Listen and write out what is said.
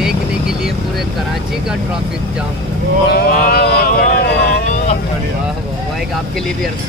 देखने के लिए पूरे कराची का ट्रैफिक जाम। वाह वाह, एक आपके लिए भी अर्ज।